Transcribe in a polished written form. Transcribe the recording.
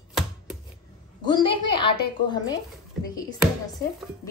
गूंदे हुए आटे को हमें देखिए इस तरह से।